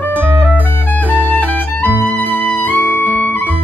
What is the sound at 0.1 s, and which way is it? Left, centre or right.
Music, right.